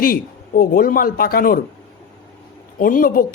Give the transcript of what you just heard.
ও গোলমাল পাকানোর অন্য পক্ষে।